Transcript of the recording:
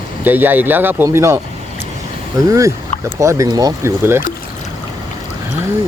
ใหญ่ๆอีกแล้วครับผมพี่น้อง เฮ้ยจะพอดึงมองปิวไปเลย เฮ้ย